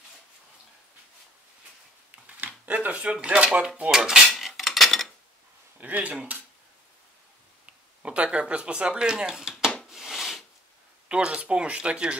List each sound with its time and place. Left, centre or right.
2.2 s speech: right
3.9 s cutlery: centre
5.8 s speech: right
7.6 s speech: right
9.8 s a sound: centre
11.1 s speech: right